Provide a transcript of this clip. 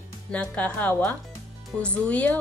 Na kahawa huzuia.